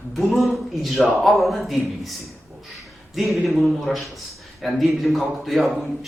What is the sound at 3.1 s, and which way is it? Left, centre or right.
A man's voice, centre.